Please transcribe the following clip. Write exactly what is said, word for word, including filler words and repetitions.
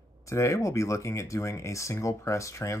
Today we'll be looking at doing a single press trans.